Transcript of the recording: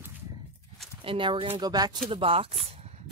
And now we're going to go back to the box.